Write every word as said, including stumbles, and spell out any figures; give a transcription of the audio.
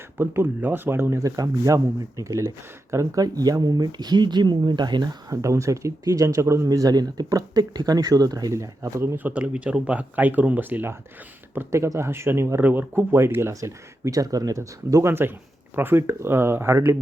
पण तो लॉस वाढवण्याचं काम या मुवमेंटने केलेलं आहे. कारण का या मुवमेंट ही जी मुवमेंट आहे ना डाऊनसाईडची, ती ज्यांच्याकडून मिस झाली ना ते प्रत्येक ठिकाणी शोधत राहिलेले आहेत. आता तुम्ही स्वतःला विचारून पहा काय करून बसलेला आहात. प्रत्येकाचा हा शनिवार रविवार खूप वाईट गेला असेल विचार करण्यातच, दोघांचाही प्रॉफिट हार्डली.